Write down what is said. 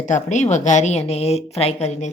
તો આપણે વઘારી અને ફ્રાય કરીને.